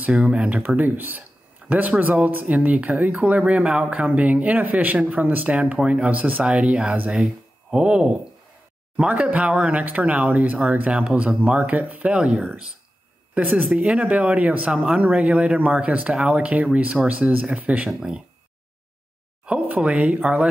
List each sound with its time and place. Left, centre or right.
0.0 s speech: right
0.7 s speech: right; by 12.4 s centre
13.3 s speech: right
17.8 s speech: centre
19.4 s speech: right